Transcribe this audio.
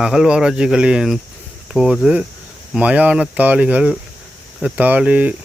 அகழ்வாராய்ச்சிகளின் போது மயான தாலி.